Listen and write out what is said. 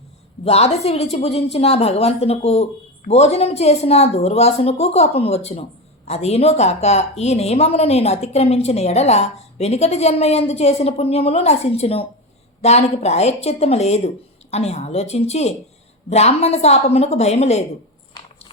ద్వాదశి విడిచి భుజించిన భగవంతునకు, భోజనం చేసిన దూర్వాసునకు కోపము వచ్చును. అదీనూ కాక ఈ నియమమును నేను అతిక్రమించిన ఎడల వెనుకటి జన్మయందు చేసిన పుణ్యములు నశించును, దానికి ప్రాయశ్చిత్తము లేదు అని ఆలోచించి బ్రాహ్మణ శాపమునకు భయము లేదు.